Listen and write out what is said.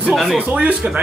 そうそう、そういうしかな